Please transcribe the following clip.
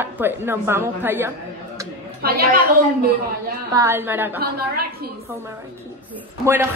Pues nos vamos para allá. ¿Para allá para dónde? Para el Maraca. Para Marrakech. Bueno,